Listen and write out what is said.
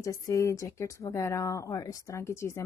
जैसे जैकेट्स वगैरह और इस तरह की चीज़ें।